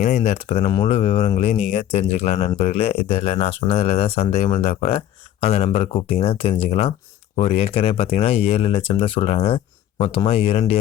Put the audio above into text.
இந்த இடத்த பற்றின முழு விவரங்களையும் நீங்கள் தெரிஞ்சுக்கலாம் நண்பர்களே. இதில் நான் சொன்னதில் ஏதாவது சந்தேகம் இருந்தால் கூட அந்த நம்பரை கூப்பிட்டிங்கன்னா தெரிஞ்சுக்கலாம். ஒரு ஏக்கரே பார்த்தீங்கன்னா 7 லட்சம் தான் சொல்கிறாங்க. மொத்தமாக 2.